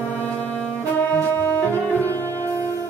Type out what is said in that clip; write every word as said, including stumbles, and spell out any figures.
(no speech)